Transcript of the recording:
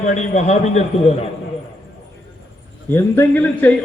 പണി വഹാബിന്റെ അടുത്ത് പോലാണ്. എന്തെങ്കിലും.